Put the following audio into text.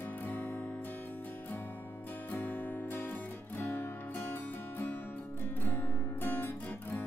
(no speech)